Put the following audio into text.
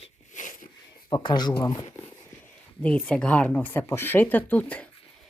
Покажу вам. Дивіться, як гарно все пошито тут.